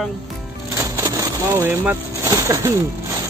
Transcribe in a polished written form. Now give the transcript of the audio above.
Mau hemat ikan.